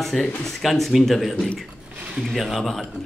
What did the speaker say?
Ist ganz minderwertig, die die Araber hatten.